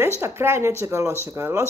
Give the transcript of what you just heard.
Nešto kraj nečega lošega.